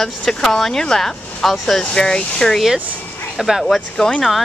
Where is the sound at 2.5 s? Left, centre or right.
Centre.